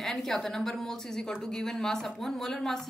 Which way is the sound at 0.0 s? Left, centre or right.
Centre.